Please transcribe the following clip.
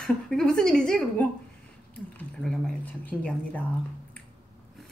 이게 무슨 일이지? 그러고. 그러게 말이에요. 참 신기합니다.